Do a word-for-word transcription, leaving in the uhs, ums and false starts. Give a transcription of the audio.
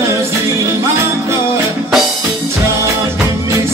Mercy, my Lord. Jah give me.